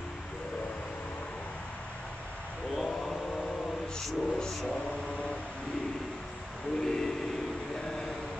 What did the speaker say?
Wash your.